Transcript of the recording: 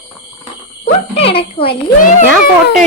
ഞാൻ ഫോട്ടോ.